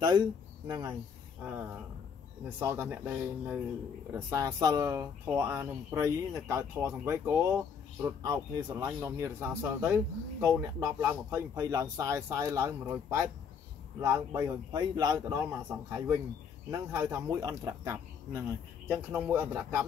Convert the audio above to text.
ទៅហ្នឹងហើយ អឺនៅសល់តែអ្នកដែលនៅរក្សាសិលធម៌អានុព្រៃ នៅកើតធម៌សង្វេគ ក៏រត់អោបគ្នាស្រឡាញ់ នាំគ្នារក្សាសិលទៅ កូនអ្នក10ឡើង20 20ឡើង40 40ឡើង180ឡើង320 ឡើងទៅដល់មួយសង្ខ័យវិញ នឹងហៅថាមួយអន្តរកប្បហ្នឹងហើយ។ អញ្ចឹងក្នុងមួយអន្តរកប្ប។